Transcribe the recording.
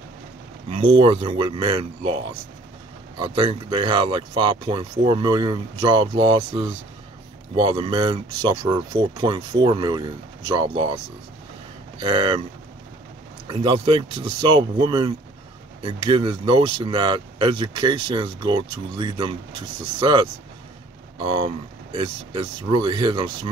more than what men lost. I think they had like 5.4 million job losses, while the men suffered 4.4 million job losses. And I think to the self, women and getting this notion that education is going to lead them to success, it's really hitting them.